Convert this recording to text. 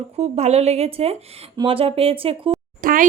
খুব ভালো লেগেছে, মজা পেয়েছে খুব। তাই।